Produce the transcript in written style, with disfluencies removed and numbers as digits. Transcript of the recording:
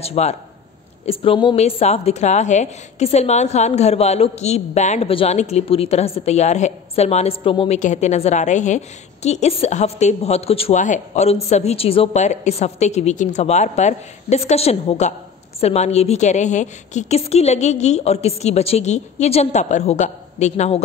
वार। इस प्रोमो में साफ दिख रहा है कि सलमान खान घर वालों की बैंड बजाने के लिए पूरी तरह से तैयार है। सलमान इस प्रोमो में कहते नजर आ रहे हैं कि इस हफ्ते बहुत कुछ हुआ है और उन सभी चीजों पर इस हफ्ते के वीकेंड का वार पर डिस्कशन होगा। सलमान ये भी कह रहे हैं कि किसकी लगेगी और किसकी बचेगी ये जनता पर होगा। देखना होगा।